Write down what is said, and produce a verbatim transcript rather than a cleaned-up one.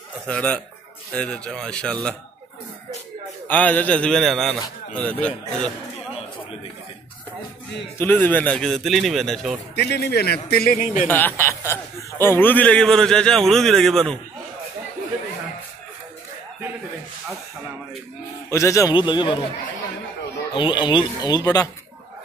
साड़ा ए चाचा माशाअल्लाह। आ चाचा सिबेने ना ना इधर तुली दिबे ना कि तिली नहीं बेना छोड़ तिली नहीं बेना तिली नहीं बेना। ओ अमरूद ही लगे बनो चाचा, अमरूद ही लगे बनो। ओ चाचा अमरूद लगे बनो, अमरूद अमरूद अमरूद पटा।